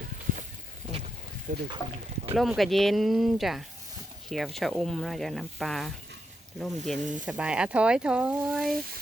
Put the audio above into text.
ร่มก็เย็นจ้ะ เขียวชะอุ่มเนาะจ้ะน้ำปลา ร่มเย็นสบายอ่ะถอยถอย